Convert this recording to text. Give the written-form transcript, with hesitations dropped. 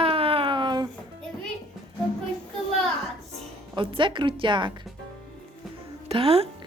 Диви, какой класс. Оце крутяк. Так?